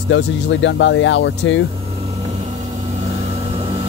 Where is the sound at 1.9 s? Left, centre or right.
Right.